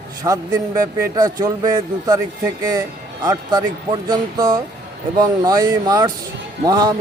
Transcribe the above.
7 দিন ব্যাপী এটা চলবে, 2 তারিখ থেকে 8 তারিখ পর্যন্ত এবং 9 মার্চ মহা।